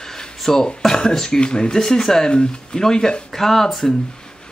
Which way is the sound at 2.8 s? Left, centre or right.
Centre.